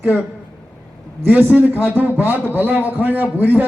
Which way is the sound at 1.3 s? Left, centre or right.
Right.